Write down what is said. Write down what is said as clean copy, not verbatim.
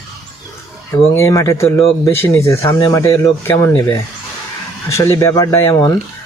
এবং এই মাঠে তো লোক বেশি নিচে, সামনে মাঠে লোক কেমন নেবে? আসলে ব্যাপারটা এমন।